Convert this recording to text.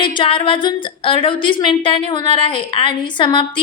4 वाजून 38 मिनिटांनी होणार आहे आणि समाप्ती.